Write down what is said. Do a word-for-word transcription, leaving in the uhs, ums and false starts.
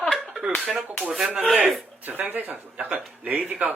그리고 이렇게 해놓고 했는데 진짜 센세이션했어. 약간 레이디 가가.